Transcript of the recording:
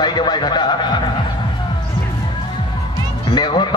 Maigata. Megho.